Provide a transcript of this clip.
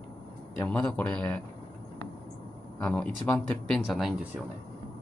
でもまだこれ、一番てっぺんじゃないんですよね。